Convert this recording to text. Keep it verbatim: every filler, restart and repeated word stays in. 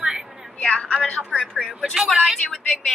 Yeah, I'm gonna help her improve, which is what I do with Big Man.